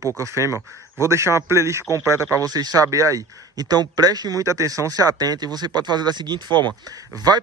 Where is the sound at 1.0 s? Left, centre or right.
Right.